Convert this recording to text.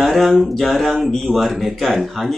Jarang-jarang diwarnakan, hanya